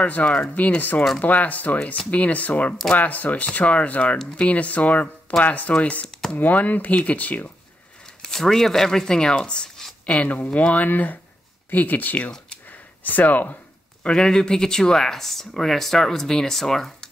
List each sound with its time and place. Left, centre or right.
0.0 s speech: left
8.2 s speech: centre; by 12.3 s left
12.6 s a sound: left
14.0 s speech: centre